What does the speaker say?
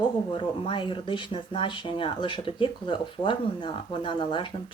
Договору має юридичне значення лише тоді, коли оформлена вона належним.